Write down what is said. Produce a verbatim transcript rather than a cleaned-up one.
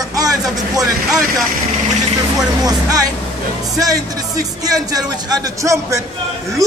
Horns of the golden altar, which is before the Most High, saying to the sixth angel which had the trumpet,